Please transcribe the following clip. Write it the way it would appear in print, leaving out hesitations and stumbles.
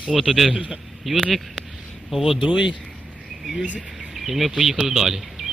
От один юзик, а от другий. Юзик. І ми поїхали далі.